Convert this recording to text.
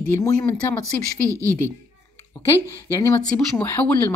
المهم انت ما تصيبش فيه id، OK، يعني ما تصيبوش محول.